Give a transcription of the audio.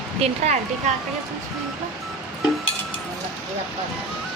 తింటారా ఆంటీ కాకరకాయ పులుసు మీ ఇంట్లో? ఇది.